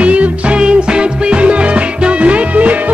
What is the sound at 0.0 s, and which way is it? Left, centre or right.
Music, right.